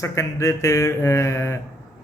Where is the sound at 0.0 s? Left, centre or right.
Left.